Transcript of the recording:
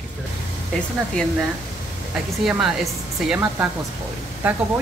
Es una tienda, aquí se llama Tacos Boy. Taco Boy.